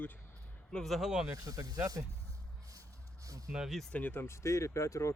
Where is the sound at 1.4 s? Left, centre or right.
Right.